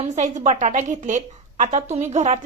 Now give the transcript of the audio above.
Size बटाटा घेतलेत. आता तुम्ही घरात.